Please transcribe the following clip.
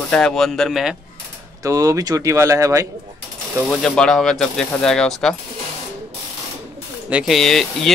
छोटा है वो अंदर में है, तो वो भी चोटी वाला है भाई। तो वो जब बड़ा होगा जब देखा जाएगा उसका। देखिए ये।